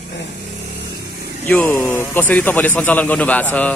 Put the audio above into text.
यो कसरी तपाईँले सञ्चालन गर्नु भएको छ?